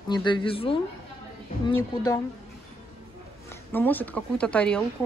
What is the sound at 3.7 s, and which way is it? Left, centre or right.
Speech, centre.